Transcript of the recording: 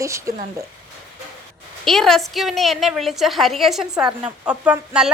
പ്രതീക്ഷിക്കുന്നുണ്ട്. ഈ റെസ്ക്യൂവിന് എന്നെ വിളിച്ച ഹരികേശൻ സാറിനും ഒപ്പം നല്ല